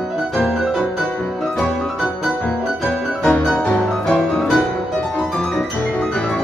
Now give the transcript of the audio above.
(no speech)